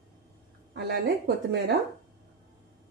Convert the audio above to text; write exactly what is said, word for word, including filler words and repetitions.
అలానే కొత్తిమీర.